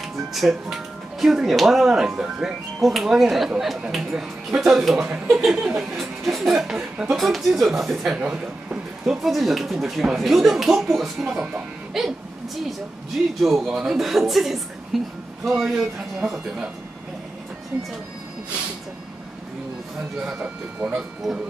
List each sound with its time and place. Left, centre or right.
0.3 s speech: centre
8.2 s speech: centre
9.2 s speech: centre
13.4 s speech: centre
20.3 s speech: right